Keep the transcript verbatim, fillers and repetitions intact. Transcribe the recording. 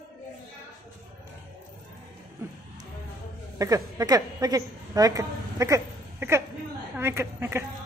Aka, aka, aka, aka, aka, aka, aka, aka.